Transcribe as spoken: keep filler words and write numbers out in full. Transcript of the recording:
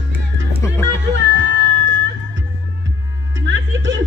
Lima dua. Masih.